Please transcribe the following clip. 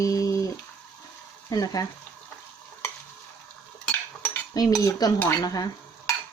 นั่นนะคะ ไม่มีต้นหอมนะคะ